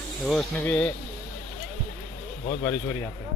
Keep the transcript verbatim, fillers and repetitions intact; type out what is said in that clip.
देखो इसमें भी बहुत बारिश हो रही है यहाँ पे।